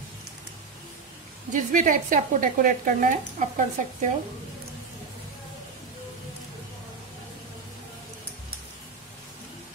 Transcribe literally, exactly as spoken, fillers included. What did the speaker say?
जिस भी टाइप से आपको डेकोरेट करना है आप कर सकते हो।